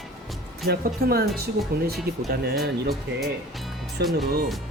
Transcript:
그냥 커트만 치고 보내시기보다는 이렇게 옵션으로.